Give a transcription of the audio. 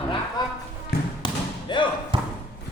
รับครับ เร็ว